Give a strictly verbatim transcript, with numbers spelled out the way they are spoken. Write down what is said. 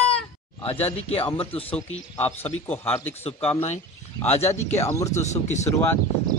आज़ादी के अमृत उत्सव की आप सभी को हार्दिक शुभकामनाएं। आज़ादी के अमृत उत्सव की शुरुआत।